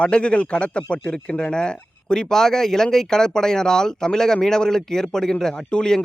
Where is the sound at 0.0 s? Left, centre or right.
Left.